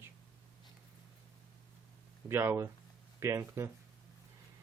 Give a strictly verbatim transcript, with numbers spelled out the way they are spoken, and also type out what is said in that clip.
Biały, piękny.